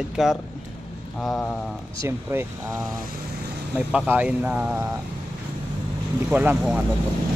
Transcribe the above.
Sidecar, siyempre may pakain na hindi ko alam kung ano to.